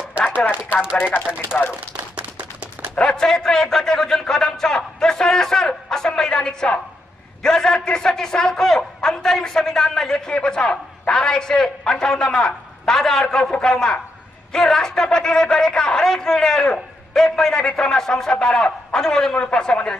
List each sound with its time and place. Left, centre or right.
2.0 s tap: right
3.1 s a man's voice: centre
13.2 s a man's voice: left
19.3 s speech: left